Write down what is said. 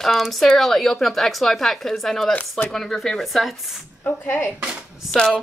Sarah, I'll let you open up the XY pack because I know that's like one of your favorite sets. Okay. So.